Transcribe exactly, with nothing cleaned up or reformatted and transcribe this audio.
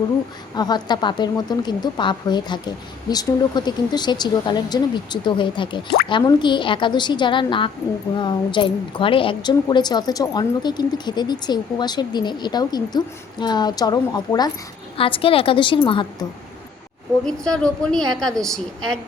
গরু হত্যা পাপের মতন কিন্তু পাপ হয়ে থাকে। বিষ্ণুলোক হতে কিন্তু সে চিরকালের জন্য বিচ্যুত হয়ে থাকে। এমনকি একাদশী যারা না ঘরে একজন করেছে অথচ অন্যকে কিন্তু খেতে দিচ্ছে উপবাসের দিনে, এটাও কিন্তু চরম অপরাধ। আজকের একাদশীর মাহাত্ম্য। পবিত্রারোপণী একাদশী এক।